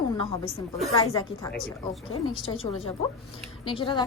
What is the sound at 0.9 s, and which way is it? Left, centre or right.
A woman's voice, centre.